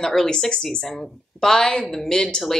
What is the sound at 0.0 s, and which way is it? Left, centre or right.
Speech, centre.